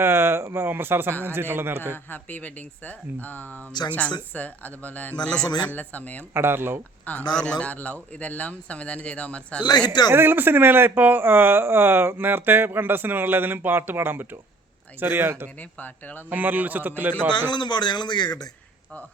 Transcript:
Omar sir സംവിധാനം ചെയ്തിട്ടുള്ള നേരത്തെ? ഹാപ്പി വെഡിങ്സ്, ചങ്സ്, അതുപോലെ തന്നെ നല്ല സമയം, അടാർ ലവ്. അടാർ ലവ്, ഇതെല്ലാം സംവിധാനം ചെയ്ത ഒമർ സാർ. എല്ലാം ഹിറ്റാണ്. ഏതെങ്കിലും സിനിമയിലെ ഇപ്പോൾ നേരത്തെ കണ്ട സിനിമകളിൽ ഏതെങ്കിലും പാട്ട് പാടാൻ പറ്റുമോ ചെറിയായിട്ട്? അങ്ങനെ പാട്ടുകളൊന്നും ഒമർ ലുലു ചിത്രത്തിലെ പാട്ട്. താങ്കളൊന്നും പാടും, ഞങ്ങളൊന്ന് കേൾക്കട്ടെ.